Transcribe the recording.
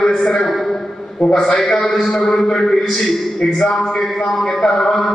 చేస్తలేము. ఒక సైకాలజిస్ట్ గురించి పిలిచి ఎగ్జామ్స్ ఎంత రోజు.